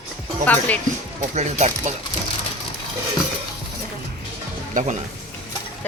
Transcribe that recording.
पापलेट. पॉपलेटचं ताट बघा, दाखव ना.